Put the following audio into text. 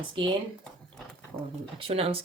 Skin. Oh, action na ang.